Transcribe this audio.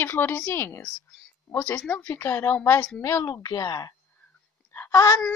Florezinhas, vocês não ficarão mais no meu lugar. Ah,